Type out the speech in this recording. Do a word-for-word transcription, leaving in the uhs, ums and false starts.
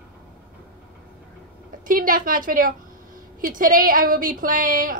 Team Deathmatch video. Today I will be playing